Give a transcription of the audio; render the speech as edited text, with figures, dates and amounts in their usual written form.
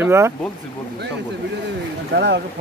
বলছি বলছি সব বলছি।